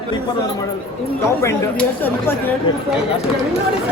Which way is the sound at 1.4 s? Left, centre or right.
Centre.